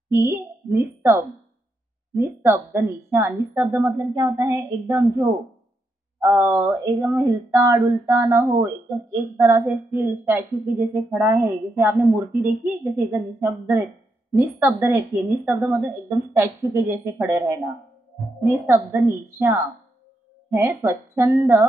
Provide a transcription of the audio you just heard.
ही निस्तब्ध निशा. निस्तब्ध मतलब क्या होता है? एकदम जो एकदम हिलता डुलता ना हो, एकदम एक तरह से स्टिल स्टैचू के जैसे खड़ा है. जैसे आपने मूर्ति देखी है, जैसे एकदम निशब्द निस्तब्ध रहती है. निस्तब्ध मतलब एकदम स्टैचू के जैसे खड़े रहना. निस्तब्ध निशा है स्वच्छंद.